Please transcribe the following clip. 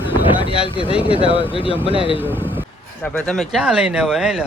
ગાડી હાલતી થઈ ગઈ છે, હવે વિડીયો બનાવી લેજો. ભાઈ, તમે ક્યાં લઈને આવો હે?